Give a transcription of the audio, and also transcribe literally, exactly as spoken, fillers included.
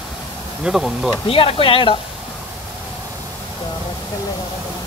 ഇങ്ങോട്ട് കൊണ്ടുപോവാ. നീ ഇറക്കോ, ഞാൻ ഇടാം.